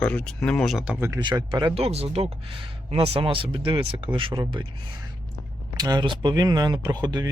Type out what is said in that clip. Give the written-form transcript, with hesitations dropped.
Кажуть, не можна там виключати передок, задок. Вона сама собі дивиться, коли що робить. Розповім, наверное, про ходові.